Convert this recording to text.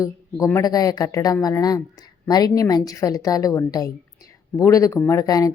గుమ్మడికాయ కట్టడం వలన మరిన్ని మంచి ఫలితాలు ఉంటాయి. బూడిద గుమ్మడికాయని.